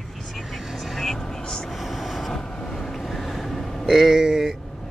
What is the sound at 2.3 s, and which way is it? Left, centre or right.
Vehicle, centre.